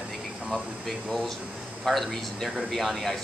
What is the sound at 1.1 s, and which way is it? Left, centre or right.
Speech, centre.